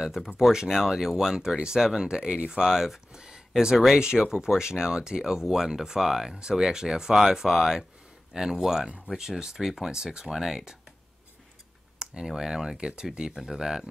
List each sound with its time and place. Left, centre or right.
0.0 s speech: centre
9.8 s speech: centre
10.2 s speech: centre
12.0 s speech: centre